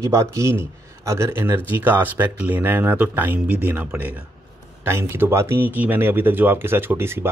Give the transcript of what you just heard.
की बात की ही नहीं। अगर एनर्जी का एस्पेक्ट लेना है ना तो टाइम भी देना पड़ेगा। टाइम की तो बात ही नहीं की मैंने अभी तक, जो आपके साथ छोटी सी बात।